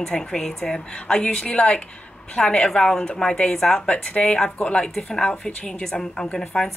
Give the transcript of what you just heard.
Content creating. I usually like plan it around my days out, but today I've got like different outfit changes. I'm gonna find